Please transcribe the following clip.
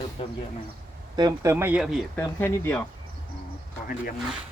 เติมเยอะไหมครับ เติมไม่เยอะพี่ เติมแค่นิดเดียว อ๋อพอให้เลี้ยงเนาะ